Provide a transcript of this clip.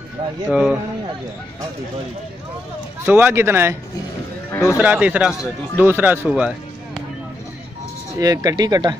तो सुबह कितना है? दूसरा तीसरा? दूसरा सुबह है। ये कटी कटा।